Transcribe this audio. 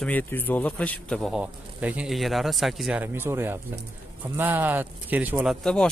6700 dollar qilishibdi baho. Lekin egalari 8,5 ming so'rayapti. Qimmat kelishib oladida.